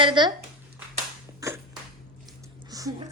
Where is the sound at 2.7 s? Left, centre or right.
Centre.